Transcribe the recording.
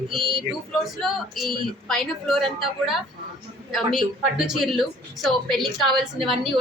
ఈ 2 ఫ్లోర్స్ లో ఈ పైన ఫ్లోర్ అంతా కూడా మీ పట్టు చీరలు, సో పెళ్లికి కావాల్సినవన్నీ.